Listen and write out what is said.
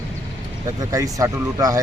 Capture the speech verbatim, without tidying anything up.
त्याचं काही साटोलुटा आहे.